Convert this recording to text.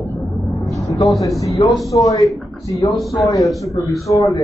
Entonces, si yo soy el supervisor de